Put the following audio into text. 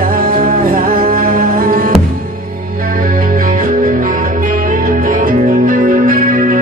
(no speech)